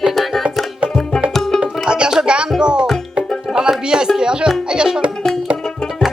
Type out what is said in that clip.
আগে আসো, গান গো, নানার বিয়ে আজকে, আসো আগে আসো।